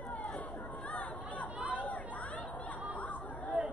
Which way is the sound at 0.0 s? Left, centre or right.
Left.